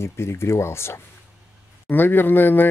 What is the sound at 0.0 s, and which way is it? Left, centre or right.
Speech, left.